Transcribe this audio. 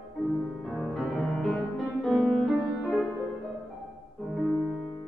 (no speech)